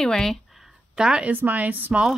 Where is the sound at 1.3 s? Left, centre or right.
Right.